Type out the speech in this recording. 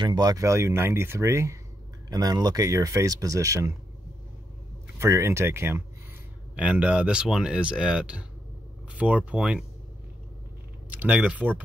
Block value 93, and then look at your phase position for your intake cam. And this one is at -4.